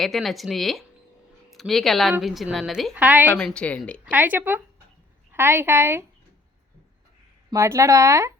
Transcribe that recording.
అయితే నచ్చినాయి. మీకు ఎలా అనిపించింది అన్నది హాయ్. కామెంట్ చేయండి. హాయ్ చెప్పు. హాయ్ హాయ్ మాట్లాడవా?